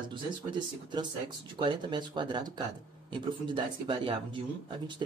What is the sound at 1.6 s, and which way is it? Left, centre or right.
Speech, centre.